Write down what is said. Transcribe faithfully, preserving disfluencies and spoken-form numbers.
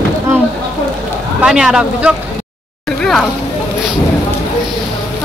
Buy me a dog.